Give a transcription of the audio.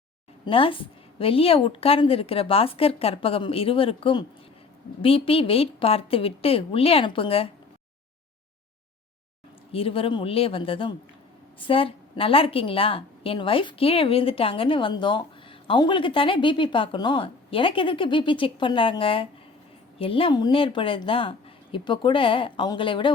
Nurse, வெளியே உட்கார்ந்து இருக்கிற பாஸ்கர் கற்பகம் இருவருக்கும் பிபி வெயிட் பார்த்து விட்டு உள்ளே அனுப்புங்க. இருவரும் உள்ளே வந்ததும், சார் நல்லா இருக்கீங்களா? என் ஒய்ஃப் கீழே விழுந்துட்டாங்கன்னு வந்தோம். அவங்களுக்கு தானே பிபி பார்க்கணும், எனக்கு எதற்கு பிபி செக் பண்ணாங்க? எல்லாம் முன்னேற்படுறது தான். இப்போ கூட அவங்கள விட.